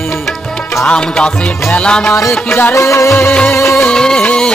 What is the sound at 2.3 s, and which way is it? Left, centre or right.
Music, left.